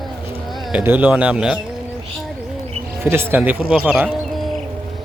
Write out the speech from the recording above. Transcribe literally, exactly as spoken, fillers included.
এটা হইলো মানে আপনার ফিরিজকান্দি পূর্বপাড়া।